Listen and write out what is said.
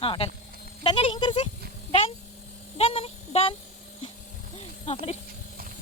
ಹಾಂ, done done ಹೇಳಿ, ಹಿಂಗೆ ತಿರ್ಸಿ. ಡನ್ ಡನ್ ಮನಿ ಡನ್. ಹಾಂ, ನಡಿ.